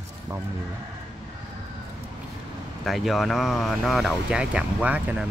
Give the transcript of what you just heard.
Bông nhiều lắm. Tại do nó đậu trái chậm quá cho nên.